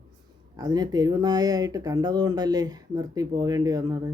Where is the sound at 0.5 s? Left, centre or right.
Centre.